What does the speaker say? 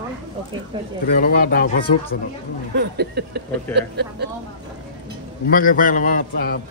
ໂອເຄ ເຂົ້າໃຈ. ແລ້ວວ່າດາວພະສຸກຊັ້ນເນາະ. ໂອເຄ. ມັກໄປລະວ່າ